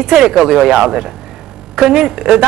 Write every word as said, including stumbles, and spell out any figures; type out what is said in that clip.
İterek alıyor yağları. Kanülden.